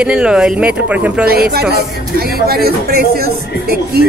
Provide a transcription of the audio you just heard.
Tienen el metro, por ejemplo, de estos. Hay varios precios de 15.